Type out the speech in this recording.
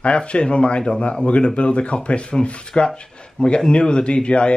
I have changed my mind on that, and we're going to build the coppice from scratch, and we get new of the DJI